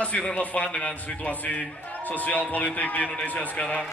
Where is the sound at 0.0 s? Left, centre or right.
Left.